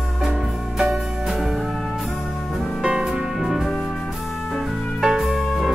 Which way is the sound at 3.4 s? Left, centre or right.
Centre.